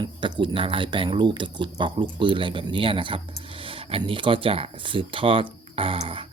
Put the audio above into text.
ตะกรุดนารายณ์แปลงรูปตะกรุดปอกลูกปืนอะไรแบบนี้นะครับ อันนี้ก็จะสืบทอด